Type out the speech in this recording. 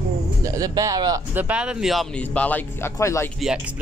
They're better than the Omnis, but I quite like the X.